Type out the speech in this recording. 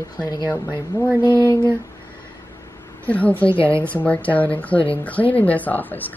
Planning out my morning and hopefully getting some work done, including cleaning this office.